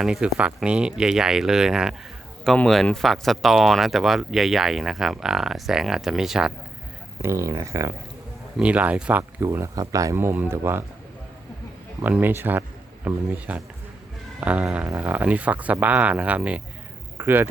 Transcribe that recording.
อันนี้คือฝักนี้ใหญ่ ๆ เลยนะฮะก็เหมือนฝักสตอนะ แต่ว่าใหญ่ ๆ นะครับ แสงอาจจะไม่ชัด นี่นะครับ มีหลายฝักอยู่นะครับ หลายมุมแต่ว่า มันไม่ชัด มันไม่ชัด นะครับ อันนี้ฝักสะบ้านะครับนี่ เครือ